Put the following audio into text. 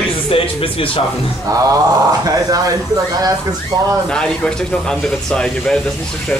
Diese Stage, bis wir es schaffen. Ah, Alter, ich bin doch gerade erst gespawnt. Nein, ich möchte euch noch andere zeigen. Ihr werdet das nicht so schnell.